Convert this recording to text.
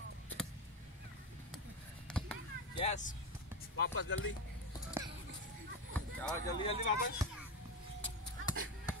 Yes, वापस जल्दी, जल्दी जल्दी वापस।